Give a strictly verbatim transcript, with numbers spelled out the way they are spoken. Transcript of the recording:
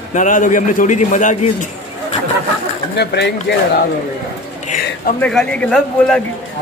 नाराज हो गए। हमने थोड़ी सी मजाक की, हमने प्रैंक किया, नाराज हो गए। हमने खाली एक लफ्ज बोला कि।